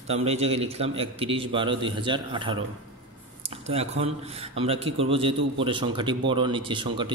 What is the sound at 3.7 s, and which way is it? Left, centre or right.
Speech, centre.